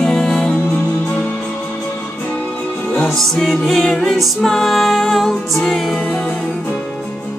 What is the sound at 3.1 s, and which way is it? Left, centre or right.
Music, centre.